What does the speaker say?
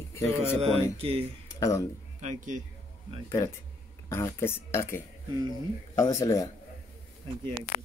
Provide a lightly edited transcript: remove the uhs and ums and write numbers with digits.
¿Qué se pone? Aquí. ¿A dónde? Aquí. Aquí. Espérate. Ajá, ¿qué es? ¿A qué? ¿A dónde se le da? Aquí, aquí.